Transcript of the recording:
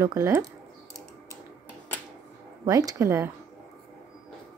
Yellow color, white color.